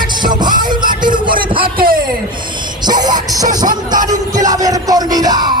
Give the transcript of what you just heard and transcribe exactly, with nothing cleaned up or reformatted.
একশো ভাই মাটির উপরে থাকে, সেই একশো সন্তান ইনকিলাবের কর্মীরা।